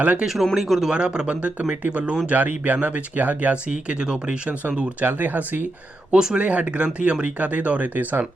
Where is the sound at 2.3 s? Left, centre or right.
Right.